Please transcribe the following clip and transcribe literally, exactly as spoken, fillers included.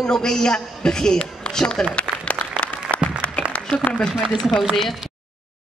النوبية بخير. شكرا. شكرا باشمهندسة فوزية.